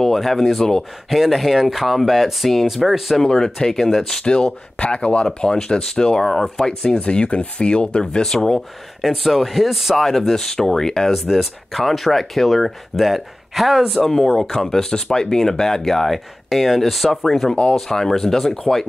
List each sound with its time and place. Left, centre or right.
0.0 s speech: centre
3.2 s speech: centre
4.2 s speech: left
7.0 s speech: left; by 8.6 s centre
9.0 s speech: centre
9.9 s speech: centre
11.3 s speech: centre